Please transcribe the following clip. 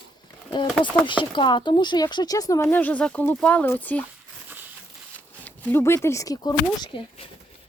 поставщика, тому що, якщо чесно, мене вже заколупали оці любительські кормушки.